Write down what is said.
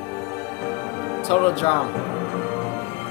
Total drama.